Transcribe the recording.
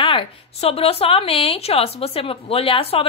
Sobrou somente, ó, se você olhar, sobra